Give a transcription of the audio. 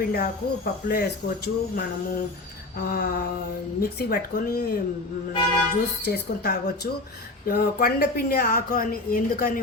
పిండి ఆకు పప్పులో వేసుకోవచ్చు, మనము మిక్సీ పట్టుకొని జ్యూస్ చేసుకొని తాగొచ్చు. కొండపిండి ఆకు అని ఎందుకని